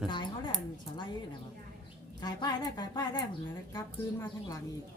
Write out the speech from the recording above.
กายเขาได้อันสไลด์นะว่า กายป้ายได้กายป้ายได้ผมเลยกลับคืนมาทางหลังอีก.